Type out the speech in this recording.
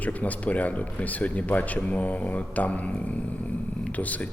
У нас порядок. Ми сьогодні бачимо там досить.